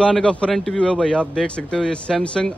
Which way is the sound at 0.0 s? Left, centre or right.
Centre.